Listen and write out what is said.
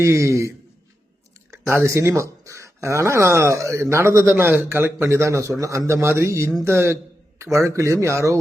அது சினிமா. ஆனால் நான் நடந்ததை நான் கலெக்ட் பண்ணி தான் நான் சொன்னேன். அந்த மாதிரி இந்த வழக்குலையும் யாரோ.